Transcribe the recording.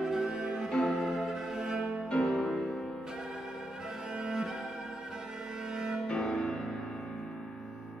(no speech)